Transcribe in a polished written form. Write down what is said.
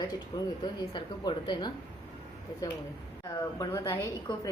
चिटकून घेतो, हे सारखं पडतंय ना त्याच्यामुळे. बनवत आहे इको.